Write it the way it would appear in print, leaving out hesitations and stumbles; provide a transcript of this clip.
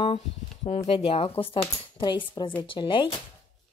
Vom vedea, a costat 13 lei.